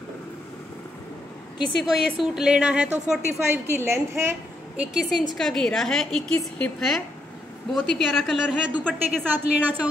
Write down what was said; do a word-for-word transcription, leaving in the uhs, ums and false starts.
किसी को ये सूट लेना है तो पैंतालीस की लेंथ है, इक्कीस इंच का घेरा है, इक्कीस हिप है, बहुत ही प्यारा कलर है। दुपट्टे के साथ लेना चाहो।